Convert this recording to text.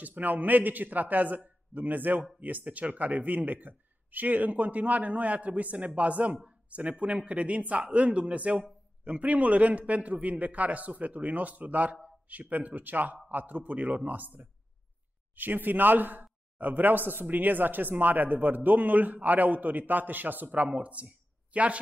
Și spuneau, medicii tratează, Dumnezeu este cel care vindecă. Și în continuare noi ar trebui să ne bazăm, să ne punem credința în Dumnezeu, în primul rând pentru vindecarea sufletului nostru, dar și pentru cea a trupurilor noastre. Și în final, vreau să subliniez acest mare adevăr. Domnul are autoritate și asupra morții. Chiar și